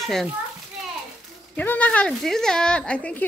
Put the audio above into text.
You don't know how to do that. I think you